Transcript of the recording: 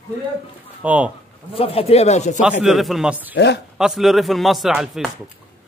آه. صفحة إيه يا باشا؟ صفحة إيه؟ أصل الريف المصري. إيه؟ أصل الريف المصري على الفيسبوك.